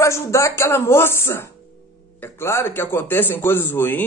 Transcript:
Ajudar aquela moça. É claro que acontecem coisas ruins.